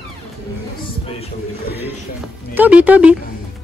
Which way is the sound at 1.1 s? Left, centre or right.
Left.